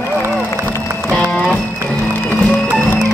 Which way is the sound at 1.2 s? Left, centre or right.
Left.